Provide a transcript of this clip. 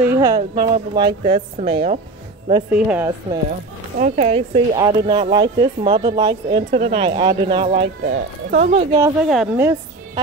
See how my mother liked that smell. Let's see how it smells. Okay, see, I do not like this. Mother likes Into the Night. I do not like that. So look, guys, I got Miss.